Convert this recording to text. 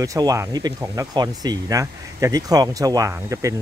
ฉวางนี่เป็นของนครศรีนะแต่ที่คลองฉวางจะเป็น